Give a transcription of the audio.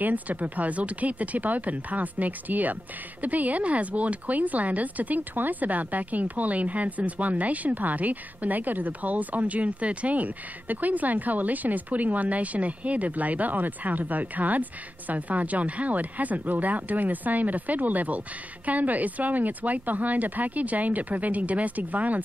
Against a proposal to keep the tip open past next year. The PM has warned Queenslanders to think twice about backing Pauline Hanson's One Nation Party when they go to the polls on June 13. The Queensland Coalition is putting One Nation ahead of Labor on its How to Vote cards. So far, John Howard hasn't ruled out doing the same at a federal level. Canberra is throwing its weight behind a package aimed at preventing domestic violence.